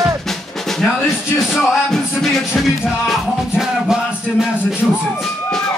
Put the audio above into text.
Now this just so happens to be a tribute to our hometown of Boston, Massachusetts.